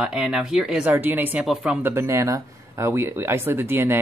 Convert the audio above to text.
And now here is our DNA sample from the banana. We isolate the DNA.